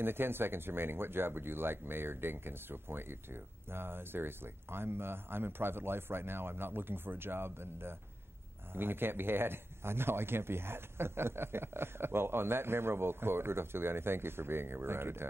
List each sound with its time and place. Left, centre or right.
0.0 s speech: right